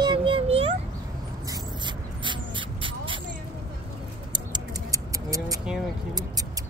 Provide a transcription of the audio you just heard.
Meow, meow, meow. Look at the camera, kitty.